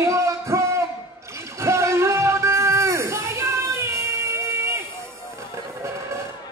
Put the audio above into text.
Welcome, Coyote! Coyote!